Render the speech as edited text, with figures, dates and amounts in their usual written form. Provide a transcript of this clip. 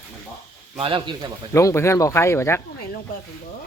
มาแล้วกินใช่บ่ไป ลงไปเฮือนบ่ไข่บ่จัก บ่แม่นลงไปผมบ่